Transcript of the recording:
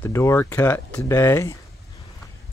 The door cut today.